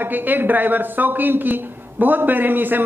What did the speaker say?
के एक ड्राइवर शौकीन की बहुत बेरहमी से।